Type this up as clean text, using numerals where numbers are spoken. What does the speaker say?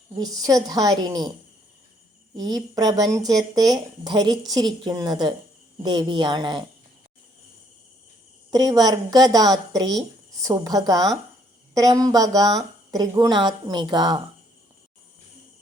വിശ്വധാരിണി, ഈ പ്രപഞ്ചത്തെ ധരിച്ചിരിക്കുന്നത് ദേവിയാണ്. ത്രിവർഗദാത്രി സുഭഗ ത്രംബക ത്രിഗുണാത്മിക.